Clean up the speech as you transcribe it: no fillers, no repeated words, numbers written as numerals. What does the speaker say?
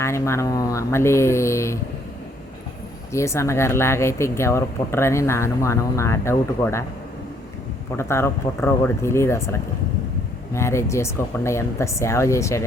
కానీ మనం మళ్ళీ జేసన్న గారి లాగైతే ఇంకెవరు పుట్టరని నా అనుమానం, నా డౌట్ కూడా. పుడతారో పుట్టరో కూడా తెలియదు అసలుకి. మ్యారేజ్ చేసుకోకుండా ఎంత సేవ చేశాడు.